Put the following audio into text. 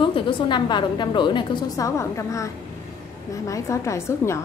Thì cứ số 5 vào được 150 này, cứ số 6 vào 120. Đấy, máy có trầy xước nhỏ.